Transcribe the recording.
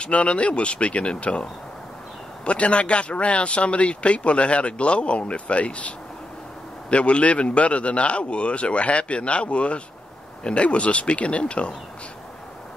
None of them was speaking in tongues. But then I got around some of these people that had a glow on their face, that were living better than I was, that were happier than I was, and they was a speaking in tongues.